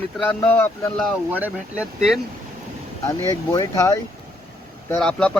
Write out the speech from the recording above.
मित्रांनो, आपल्याला वडे भेटले तीन आणि एक बोईट आहे. तर आपला पण.